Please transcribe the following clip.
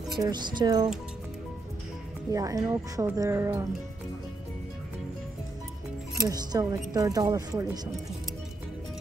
They're still, yeah, in Oakville they're still like, they're $1.40 something.